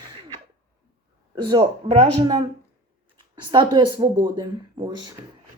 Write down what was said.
Зображена статуя свободи. Ось.